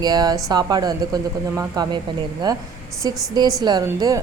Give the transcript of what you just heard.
சாப்பாடு வந்து கொஞ்சம் கொஞ்சமாக கம்மி பண்ணிடுங்க. 6 டேஸ்லேருந்து.